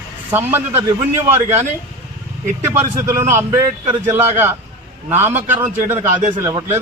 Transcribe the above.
సంబంధిత రెవెన్యూ వారు కానీ ఎట్టి పరిస్థితుల్లోనూ అంబేద్కర్ జిల్లాగా నామకరణం చేయడానికి ఆదేశాలు ఇవ్వట్లేదు.